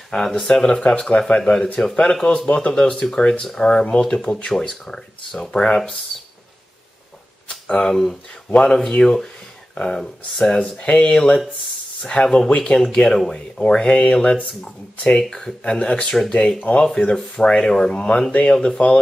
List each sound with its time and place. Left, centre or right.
0.1 s speech: centre
7.4 s speech: centre
10.8 s speech: left